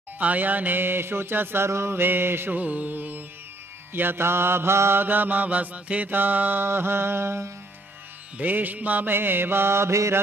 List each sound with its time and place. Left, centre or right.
0.2 s music: right
2.5 s mantra: right
3.9 s music: right
5.0 s mantra: right
8.4 s music: right